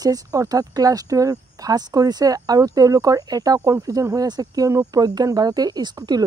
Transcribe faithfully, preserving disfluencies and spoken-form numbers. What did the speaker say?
এছ অৰ্থাৎ class twelve pass কৰিছে আৰু তেওঁলোকৰ এটা কনফিউজন হৈ আছে, কিয়নো প্ৰজ্ঞান ভাৰতী স্কুটি লৈ।